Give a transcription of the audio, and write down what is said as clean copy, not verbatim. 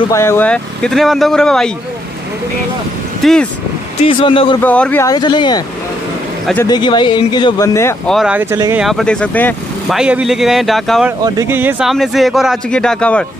Group आया हुआ है। कितने बंदों का ग्रुप है भाई? 30 बंदों का ग्रुप है। और भी आगे चले गए हैं। अच्छा देखिए भाई इनके जो बंदे हैं और आगे चले गए। यहाँ पर देख सकते हैं भाई अभी लेके गए हैं डाक कावड़। और देखिए ये सामने से एक और आ चुकी है डाक कावड़।